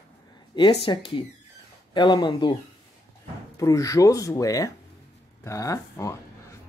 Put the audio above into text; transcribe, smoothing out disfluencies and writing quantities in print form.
Esse aqui, ela mandou pro Josué, tá? Ó.